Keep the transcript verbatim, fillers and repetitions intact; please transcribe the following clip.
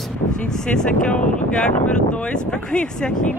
Gente, esse aqui é o lugar número dois pra conhecer aqui em